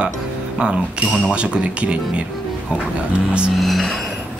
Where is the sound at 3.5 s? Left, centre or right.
Centre.